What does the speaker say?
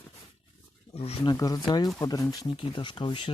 Różnego rodzaju podręczniki do szkoły.